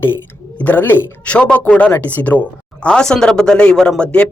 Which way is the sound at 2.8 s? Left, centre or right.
Centre.